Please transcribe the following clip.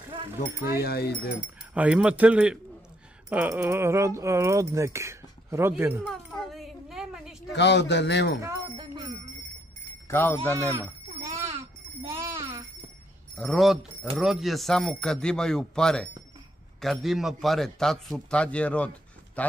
Dokle ja idem. A imate li rod neki? Rodbinu? Imam, ali nema ništa. Kao da nemam. Kao da nema. Kao da nema. Rod je samo kad imaju pare. Kad ima pare, tad je rod.